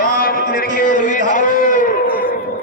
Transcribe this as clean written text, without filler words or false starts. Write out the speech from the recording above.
तिरके रुई धारो.